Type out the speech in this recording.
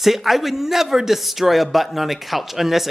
Say, I would never destroy a button on a couch unless